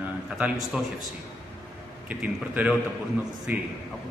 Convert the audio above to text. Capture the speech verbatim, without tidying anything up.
Κατάλληλη στόχευση και την προτεραιότητα που μπορεί να δοθεί από